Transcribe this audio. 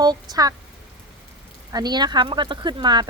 กชัก อันนี้นะคะมันก็จะขึ้นมา